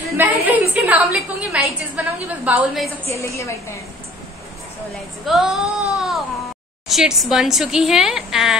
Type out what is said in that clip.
मैं ड्रिंक्स के नाम लिखूंगी, मैं ही चिट्स बनाऊंगी, बस बाउल में ये सब खेलने के लिए बैठे हैं। So let's go. Chits बन चुकी हैं।